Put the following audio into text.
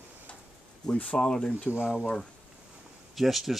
We followed him to our Justice.